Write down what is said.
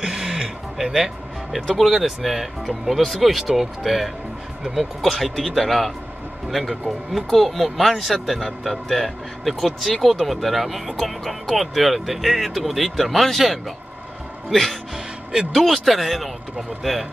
ね、ところがですね、今日ものすごい人多くて、でもうここ入ってきたら、なんかこう向こうもう満車ってなってあって、でこっち行こうと思ったら、もう向こう向こう向こうって言われて、えーとか思って行ったら満車やんか。で、どうしたらええのとか思って。